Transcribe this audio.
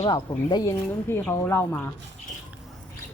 รือเปล่าผมได้ยินรุ่นพี่เขาเล่ามา